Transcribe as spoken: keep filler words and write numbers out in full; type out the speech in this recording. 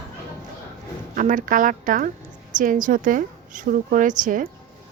আমের কালারটা চেঞ্জ হতে শুরু করেছে।